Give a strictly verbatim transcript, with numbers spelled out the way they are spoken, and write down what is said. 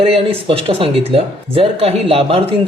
यांनी स्पष्ट सांगितलं, जर काही लाभार्थींचा.